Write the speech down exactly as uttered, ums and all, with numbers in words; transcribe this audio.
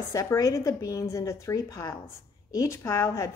I separated the beans into three piles. Each pile had